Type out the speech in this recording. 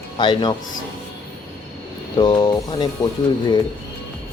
INOX. তো ওখানে প্রচুর ভিড়।